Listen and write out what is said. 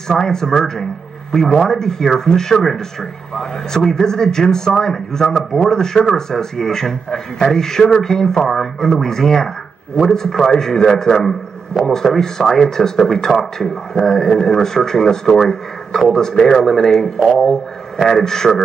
Science emerging, we wanted to hear from the sugar industry. So we visited Jim Simon, who's on the board of the Sugar Association, at a sugarcane farm in Louisiana. Would it surprise you that almost every scientist that we talked to in researching this story told us they are eliminating all added sugar?